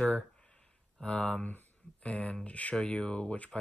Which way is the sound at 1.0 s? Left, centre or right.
Left.